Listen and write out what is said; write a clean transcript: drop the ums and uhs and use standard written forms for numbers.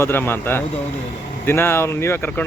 ಭದ್ರಮ್ಮ ಅಂತ. ಹೌದು ಹೌದು. ದಿನ ಅವ್ರು ನೀವೇ ಕರ್ಕೊಂಡು.